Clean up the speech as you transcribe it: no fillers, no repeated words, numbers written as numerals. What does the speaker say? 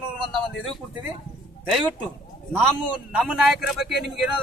ಒಂದು ಇದು ಕೊಡ್ತೀವಿ. ದಯವಿಟ್ಟು ನಮ್ಮ ನಾಯಕರ ಬಗ್ಗೆ ನಿಮ್ಗೆ ಏನಾದ್ರು.